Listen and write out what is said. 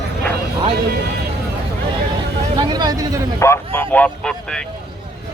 5 নং ওয়ার্ড কর্তৃক।